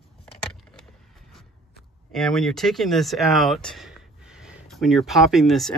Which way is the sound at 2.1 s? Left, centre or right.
Centre.